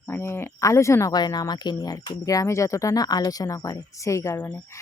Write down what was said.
মানে আলোচনা করে না আমাকে নিয়ে আর কি, গ্রামে যতটা না আলোচনা করে সেই কারণে।